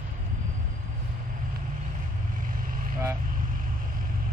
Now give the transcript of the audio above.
Right.